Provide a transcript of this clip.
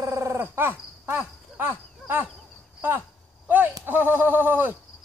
Ha, ha, ha, ha, ha. Oi, oi.